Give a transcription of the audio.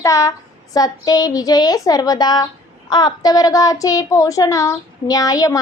सत्ये विजये सर्वदा. आप्तवर्गाचे पोषण न्याय.